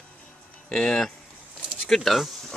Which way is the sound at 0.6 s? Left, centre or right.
Centre.